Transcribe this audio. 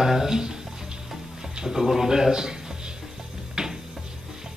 With the little desk.